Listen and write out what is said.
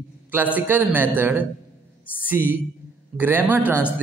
Classical method, C. Grammar translation.